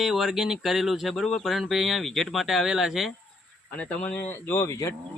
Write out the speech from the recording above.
Organic કરેલું છે, બરોબર. પ્રવીણભાઈ અહીંયા વિઝિટ માટે આવેલા છે અને તમને જો વિઝિટ.